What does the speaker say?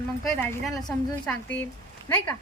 मग काही दाजी त्यांना समजून सांगतील नाही का?